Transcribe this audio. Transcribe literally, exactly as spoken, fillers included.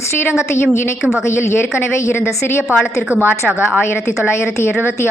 ஸ்ரீரங்கத்தையும் இணைக்கும் வகையில் ஏற்கனவே இருந்த சிறிய பாலத்திற்கு மாற்றாக ஆயிரத்தி தொள்ளாயிரத்தி இருபத்தி.